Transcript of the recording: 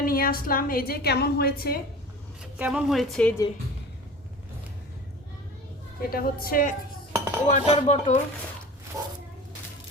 নিয়ে আসলাম। এই যে কেমন হয়েছে, কেমন হয়েছে। এই যে এটা হচ্ছে ওয়াটার বটল।